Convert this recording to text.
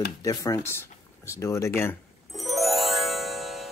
The difference. Let's do it again.